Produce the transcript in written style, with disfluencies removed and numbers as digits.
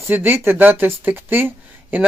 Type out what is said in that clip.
Сідити, дати стекти. І